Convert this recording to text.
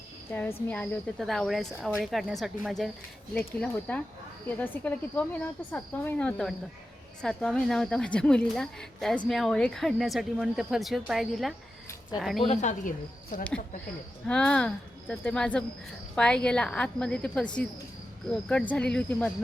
त्यावेळेस मी आले होते तर आवळे काढण्यासाठी माझ्या लेकीला होता की रसिकाला कितवा महिना होता? सातवा महिना होता वाटतं. सातवा महिना होता माझ्या मुलीला. त्यावेळेस मी आवळे काढण्यासाठी म्हणून त्या फरशीवर पाय दिला आणि गेलो. हां, तर ते माझं पाय गेला आतमध्ये, ते फरशी कट झालेली होती मधनं.